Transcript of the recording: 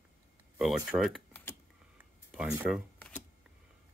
Electrike, Pineco,